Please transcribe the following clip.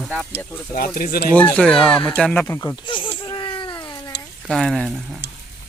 आपल्या थोडस. रात्रीचं नाही. बोलतोय हा, मग त्यांना पण कळतो. काय नाही ना हा.